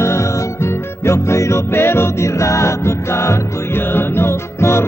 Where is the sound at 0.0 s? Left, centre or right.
Left.